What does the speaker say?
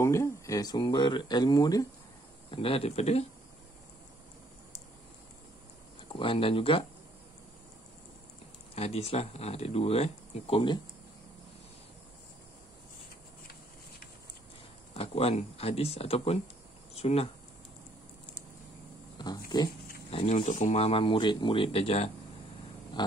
Dia, sumber ilmu dia adalah daripada Al-Quran dan juga hadis lah. Ada dua hukum dia. Al-Quran, hadis ataupun sunnah. Okey. Ini untuk pemahaman murid-murid darjah.